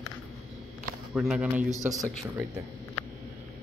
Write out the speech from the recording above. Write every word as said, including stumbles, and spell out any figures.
We're not gonna use that section right there.